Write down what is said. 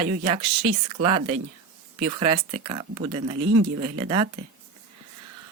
Як 6 складень півхрестика буде на лінді виглядати.